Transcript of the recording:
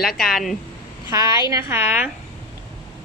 ละกัน ท้ายนะคะ